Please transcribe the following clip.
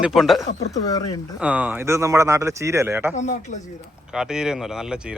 ഇപ്പുണ്ട്. അപ്പുറത്ത് വേറെയുണ്ട്. ഇത് നമ്മുടെ നാട്ടിലെ ചീരയല്ലേ ചേട്ടാ? നാട്ടിലെ ചീര. കാട്ടുചീരയൊന്നുമല്ല, നല്ല ചീര.